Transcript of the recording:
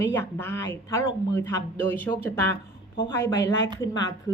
ไม่อยากได้ ถ้าลงมือทำโดยโชคชะตา เพราะไพ่ใบแรกขึ้นมาคือ